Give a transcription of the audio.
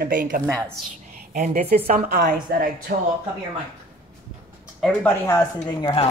Make a mess. And this is some ice that I took. Come here, Mike. Everybody has it in your house.